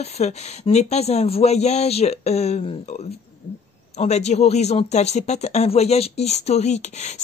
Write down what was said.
n'est pas un voyage, on va dire horizontal, c'est pas un voyage historique.